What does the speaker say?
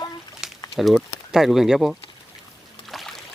กระโดดใต้รูปอย่างเดียวพอ